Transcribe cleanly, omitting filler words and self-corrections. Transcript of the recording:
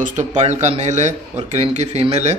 दोस्तों पर्ल का मेल है और क्रीम की फीमेल है।